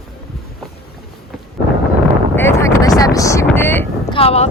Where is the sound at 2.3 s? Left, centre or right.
Centre.